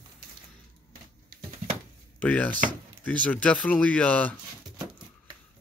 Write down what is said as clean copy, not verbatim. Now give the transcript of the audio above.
But yes, these are definitely